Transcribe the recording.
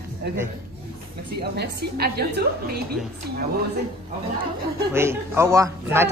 Ok. Merci, au revoir. Merci, à bientôt, maybe. See you. À vous aussi. Au revoir. Oui, au revoir. Nice.